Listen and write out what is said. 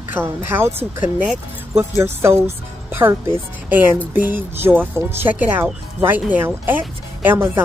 How to Connect with Your Soul's Purpose and Be Joyful. Check it out right now at Amazon.